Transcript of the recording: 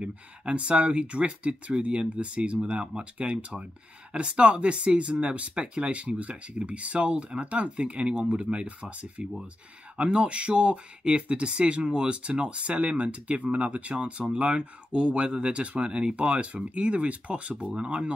And so he drifted through the end of the season without much game time. At the start of this season, there was speculation he was actually going to be sold, and I don't think anyone would have made a fuss if he was. I'm not sure if the decision was to not sell him and to give him another chance on loan, or whether there just weren't any buyers for him. Either is possible, and I'm not